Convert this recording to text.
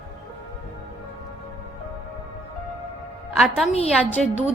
आता मी यात जे दूध